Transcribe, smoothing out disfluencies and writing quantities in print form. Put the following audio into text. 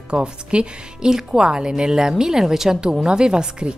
Tchaikovsky, il quale nel 1901 aveva scritto